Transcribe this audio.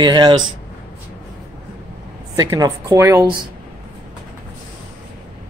It has thick enough coils.